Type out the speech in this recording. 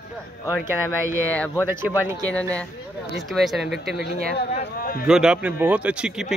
और क्या नाम है, ये बहुत अच्छी बॉलिंग की इन्होंने, जिसकी वजह से हमें विकेट मिली है। गुड, आपने बहुत अच्छी कीपिंग।